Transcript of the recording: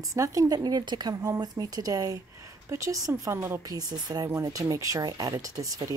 Nothing that needed to come home with me today, but just some fun little pieces that I wanted to make sure I added to this video.